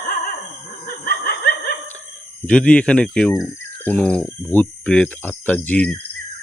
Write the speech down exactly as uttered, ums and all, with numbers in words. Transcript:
যদি এখানে কেউ কোনো ভূত, প্রেত, আত্মা, জিন।